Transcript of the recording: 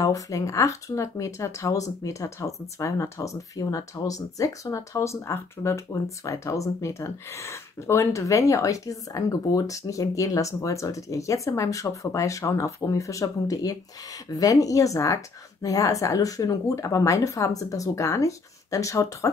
Lauflängen 800 Meter, 1000 Meter, 1200, 1400, 1600, 1800 und 2000 Metern. Und wenn ihr euch dieses Angebot nicht entgehen lassen wollt, solltet ihr jetzt in meinem Shop vorbeischauen auf romifischer.de. Wenn ihr sagt, naja, ist ja alles schön und gut, aber meine Farben sind das so gar nicht, dann schaut trotzdem